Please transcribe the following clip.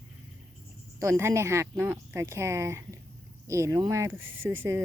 ต้นท่านได้หักเนาะก็แค่ เอ็นลงมาซื่อๆ